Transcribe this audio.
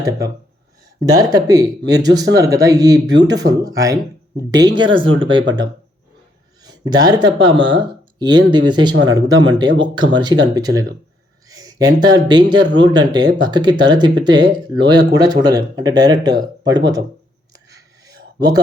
తప్పాం. దారి తప్పి మీరు చూస్తున్నారు కదా ఈ beautiful and dangerous రోడ్డుపై పడ్డాం. దారి తప్పామా ఏంది విశేషం అని అడుగుదామంటే ఒక్క మనిషి కనిపించలేదు. ఎంత డేంజర్ రోడ్ అంటే పక్కకి తల తిప్పితే లోయ కూడా చూడలేం, అంటే డైరెక్ట్ పడిపోతాం. ఒక